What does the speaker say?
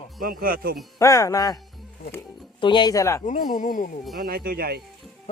เบิ่มเครือทุ่ม มานะตัวใหญ่ใช่ล่ะ นู่นนู่นนู่นนู่นนู่น แล้วไหนตัวใหญ่